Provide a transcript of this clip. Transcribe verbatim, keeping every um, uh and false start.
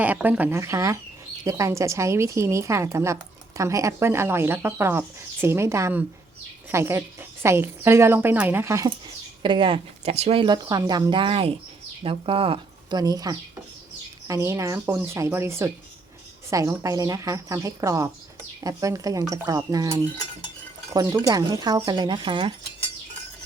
แอปเปิลก่อนนะคะเจปันจะใช้วิธีนี้ค่ะสำหรับทำให้แอปเปิลอร่อยแล้วก็กรอบสีไม่ดำ ใส่ใส่เกลือลงไปหน่อยนะคะ เกลือจะช่วยลดความดำได้ แล้วก็ตัวนี้ค่ะ อันนี้น้ำปูนใสบริสุทธิ์ ใส่ลงไปเลยนะคะทำให้กรอบแอปเปิลก็ยังจะกรอบนาน คนทุกอย่างให้เข้ากันเลยนะคะ